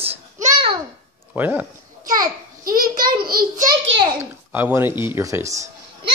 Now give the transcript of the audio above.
No. Why not? Because you're going to eat chicken. I want to eat your face.